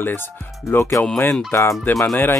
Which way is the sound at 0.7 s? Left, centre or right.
Left.